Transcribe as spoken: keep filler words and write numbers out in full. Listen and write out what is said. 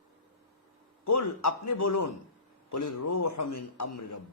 কুল, আপনি বলুন, কুলির রূহ মিন আমরি।